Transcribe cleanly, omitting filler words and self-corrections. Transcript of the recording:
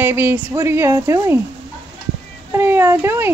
Babies, what are y'all doing? What are y'all doing?